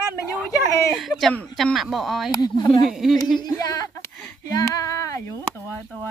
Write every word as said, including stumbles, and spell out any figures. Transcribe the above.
มาอยู่ใช่ ចាំចាំម៉ាក់បកអោយ យ៉ាយ៉ាអាយុតួតួ។